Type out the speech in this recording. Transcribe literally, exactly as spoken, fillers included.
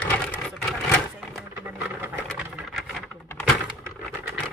So, pakita ko sa inyo yung pinamili ko kay Ellie.